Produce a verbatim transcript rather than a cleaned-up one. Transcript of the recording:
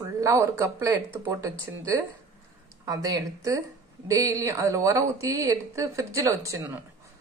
ஃபுல்லாக ஒரு கப்பில் எடுத்து போட்டு வச்சிருந்து அதை எடுத்து டெய்லியும் அதில் உரம் ஊற்றி எடுத்து ஃப்ரிட்ஜில் வச்சிடணும்.